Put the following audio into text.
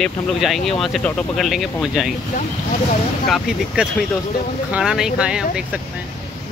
Left हम लोग जाएंगे, वहाँ से टोटो पकड़ लेंगे, पहुँच जाएंगे। काफ़ी दिक्कत हुई दोस्तों, खाना नहीं खाए हैं, आप देख सकते हैं।